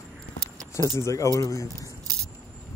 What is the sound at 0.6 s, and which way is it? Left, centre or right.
Keys jangling, right.